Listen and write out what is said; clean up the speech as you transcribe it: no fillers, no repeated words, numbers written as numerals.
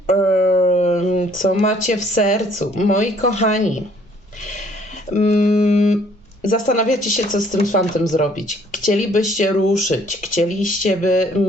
Co macie w sercu, moi kochani? Zastanawiacie się, co z tym fantem zrobić. Chcielibyście ruszyć, chcieliście by.